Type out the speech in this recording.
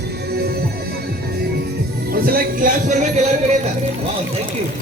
ಒಂದ್ಸಲ ಕ್ಲಾಪ್ಸ್ ಬರ್ಬೇಕು ಎಲ್ಲರ ಕಡೆಯಿಂದ. Wow, thank you.